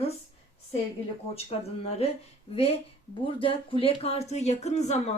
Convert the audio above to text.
Sevgili koç kadınları ve burada kule kartı yakın zaman.